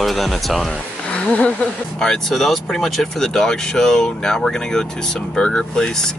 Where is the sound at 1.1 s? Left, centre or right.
Centre.